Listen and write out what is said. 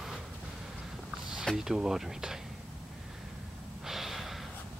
水道はあるみたい。